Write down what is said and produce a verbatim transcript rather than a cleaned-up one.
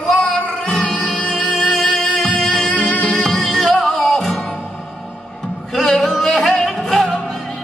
Barrio.